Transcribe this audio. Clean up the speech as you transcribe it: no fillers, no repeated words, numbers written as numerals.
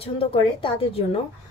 পছন্দ করে তাদের জন্য।